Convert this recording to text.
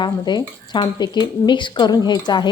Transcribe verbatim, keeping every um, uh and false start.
यामध्ये छानपैकी मिक्स करून घ्यायचं आहे.